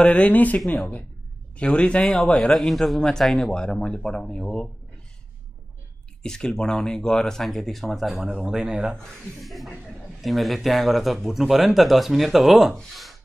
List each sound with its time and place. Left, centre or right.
0.0 s speech: left
0.6 s speech: centre
1.6 s speech: centre
2.5 s speech: centre
6.2 s speech: centre
8.6 s speech: centre
9.4 s speech: centre
12.9 s a sound: centre